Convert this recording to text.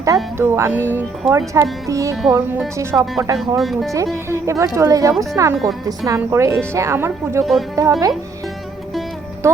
তো আমি ঘর ঝাড় দিয়ে ঘর মুছে, সব কটা ঘর মুছে এবার চলে যাব স্নান করতে। স্নান করে এসে আমার পুজো করতে হবে। তো।